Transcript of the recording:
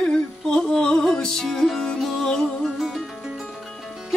Başıma.